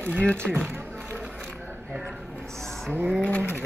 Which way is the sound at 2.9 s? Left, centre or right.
Right.